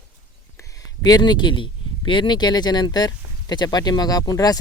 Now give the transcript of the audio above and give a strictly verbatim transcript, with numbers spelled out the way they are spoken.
पेरणी केली. पेरणी केल्याच्या नंतर त्याच्या पाठीमागं आपण रासायनिक.